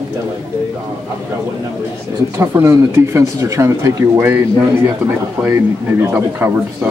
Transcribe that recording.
Is it tougher knowing the defenses are trying to take you away and knowing that you have to make a play and maybe you're double covered and stuff?